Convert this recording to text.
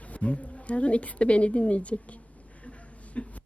Hı? Yarın ikisi de beni dinleyecek.